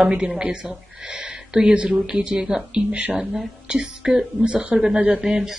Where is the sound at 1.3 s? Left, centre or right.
Centre.